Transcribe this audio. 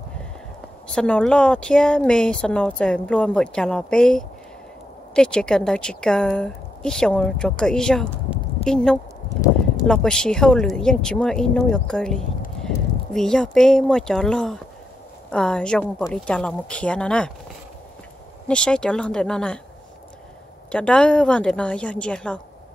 Sao nó lo thế mẹ sao nó giờ luôn một chả lo bê để chỉ cần đâu chỉ cần ít xong cho cái ít rau ít nông lo bác sĩ hậu lử nhưng chỉ mà ít nông có cơ li vì do bé mua cho lo rong bỏ đi chả lo một khía nó nè nên sai cho lo được nó nè cho đỡ vào được nó do gì lo.